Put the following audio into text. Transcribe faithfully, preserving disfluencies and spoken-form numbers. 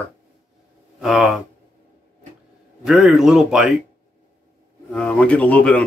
Uh, very little bite. Um, I'm getting a little bit on